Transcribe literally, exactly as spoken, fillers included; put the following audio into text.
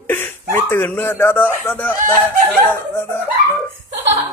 ไม่ตื่นเลยเด้อเด้อเด้อเด้อเด้อเด้อเด้อเด้อ